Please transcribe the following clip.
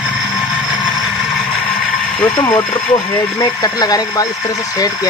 दोस्तों मोटर को हेड में कट लगाने के बाद इस तरह से सेट किया।